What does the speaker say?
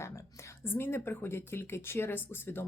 Зміни приходять тільки через усвідомлення.